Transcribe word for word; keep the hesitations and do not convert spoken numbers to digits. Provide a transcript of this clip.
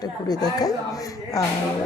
ঘুরে দেখাই। আর।